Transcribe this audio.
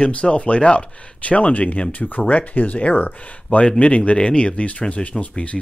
Himself laid out, challenging him to correct his error by admitting that any of these transitional species.